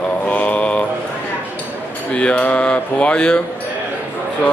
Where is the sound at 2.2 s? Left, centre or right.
Left.